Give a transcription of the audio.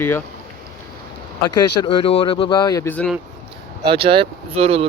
Arkadaşlar öyle o araba var ya, bizim acayip zor olur.